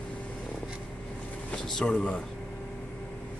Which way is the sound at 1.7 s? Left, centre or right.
Centre.